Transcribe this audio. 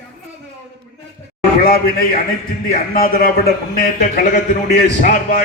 விழாவினை அனைத்திந்திய அண்ணா திராவிட முன்னேற்ற கழகத்தினுடைய சார்பாக.